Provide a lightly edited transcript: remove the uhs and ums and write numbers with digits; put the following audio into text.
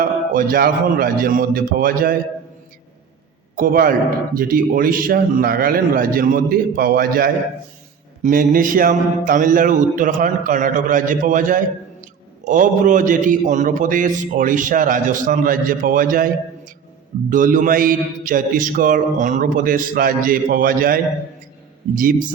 ও ঝাড়খণ্ড রাজ্যের মধ্যে পাওয়া যায়। কোবাল্ট, যেটি ওড়িশা, নাগাল্যান্ড রাজ্যের মধ্যে পাওয়া যায়। ম্যাগনেসিয়াম তামিলনাড়ু, উত্তরাখণ্ড, কর্ণাটক রাজ্যে পাওয়া যায়। অভ্র, যেটি অন্ধ্রপ্রদেশ, ওড়িশা, রাজস্থান রাজ্যে পাওয়া যায়। ডোলোমাইট ছত্তিশগড়, অন্ধ্রপ্রদেশ রাজ্যে পাওয়া যায়।